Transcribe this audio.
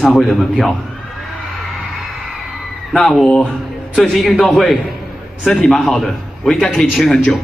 唱会的门票。那我最近运动会身体蛮好的，我应该可以签很久。